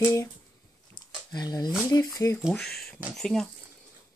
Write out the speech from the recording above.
Hallo Lillifee. Wusch, mein Finger.